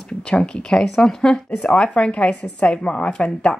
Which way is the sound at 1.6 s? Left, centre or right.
Left.